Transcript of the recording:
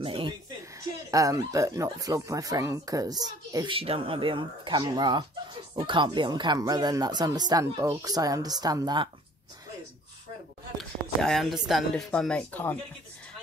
Me, but not vlog my friend, because if she don't want to be on camera or can't be on camera, then that's understandable, because I understand that. Yeah, I understand if my mate can't.